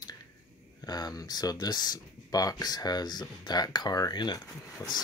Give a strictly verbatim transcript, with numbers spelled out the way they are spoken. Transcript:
Um, so this box has that car in it. Let's